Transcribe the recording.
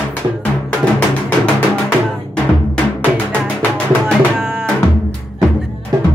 Haydi havaya, eller havaya.